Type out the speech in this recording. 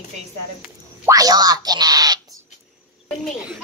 Face that What are you looking at? Me.